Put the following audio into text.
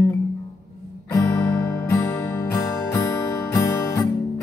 (no speech)